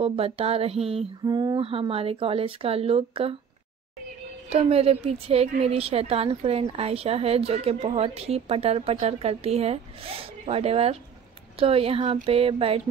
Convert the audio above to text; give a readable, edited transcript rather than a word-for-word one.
बता रही हूँ हमारे कॉलेज का लुक। तो मेरे पीछे एक मेरी शैतान फ्रेंड आयशा है जो कि बहुत ही पटर पटर करती है, व्हाटएवर। तो यहाँ पे बैठने।